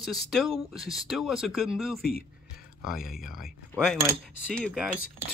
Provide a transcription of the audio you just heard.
It still was a good movie. Ay, ay, ay. Well, anyways, see you guys.